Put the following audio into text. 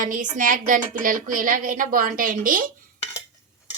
కానీ స్నాక్ కానీ పిల్లలకు ఎలాగైనా బాగుంటాయండి.